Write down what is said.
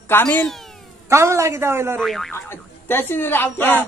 कामील. कामला कित्याक वयलो रे? तेशी रे.